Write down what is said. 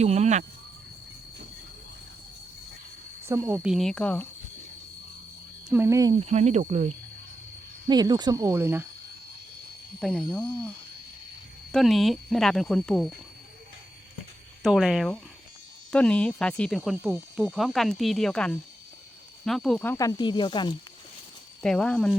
ยุงน้ำหนัก ส้มโอปีนี้ก็ ทำไมไม่ดกเลย ไม่เห็นลูกส้มโอเลยนะ ไปไหนเนาะ ต้นนี้แม่ดาเป็นคนปลูก โตแล้ว ต้นนี้ฝาชีเป็นคนปลูก ปลูกพร้อมกันปีเดียวกัน เนาะปลูกพร้อมกันปีเดียวกัน แต่ว่ามัน